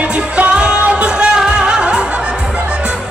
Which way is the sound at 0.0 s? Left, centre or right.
Right.